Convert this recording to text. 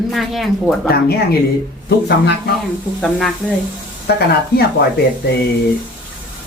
มาแห้งโพด ดังแห้งอีหลีทุกสำนักเนาะ แห้งทุกสำนักเลย แต่ขนาดเฮียปล่อยเป็ดไอ้